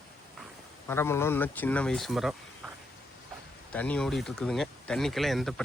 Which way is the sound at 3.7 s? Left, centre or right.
Centre.